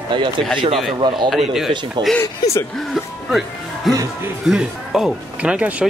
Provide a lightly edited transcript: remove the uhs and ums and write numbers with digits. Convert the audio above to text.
Now you got to take your shirt off and run all the way to the fishing pole. How do you do it? He's like, oh, can I guys show